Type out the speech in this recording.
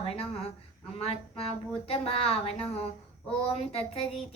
ममात्मा भूतभावनः. ॐ तत्सदिति.